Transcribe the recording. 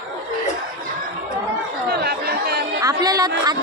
आपल्याला.